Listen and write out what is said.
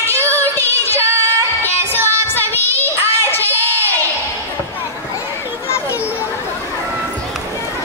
You teacher. कैसे हो आप सभी? अच्छे।